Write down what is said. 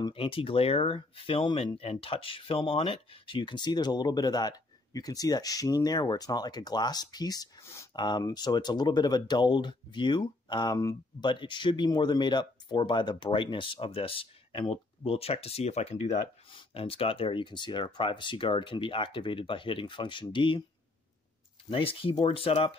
anti-glare film and touch film on it. So you can see there's a little bit of that. You can see that sheen there where it's not like a glass piece. So it's a little bit of a dulled view, but it should be more than made up for by the brightness of this. And we'll check to see if I can do that. And it's got there, you can see there, privacy guard can be activated by hitting function D. Nice keyboard setup.